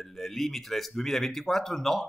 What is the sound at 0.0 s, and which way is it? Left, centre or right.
Speech, centre.